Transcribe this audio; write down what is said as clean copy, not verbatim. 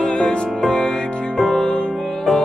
Wake you.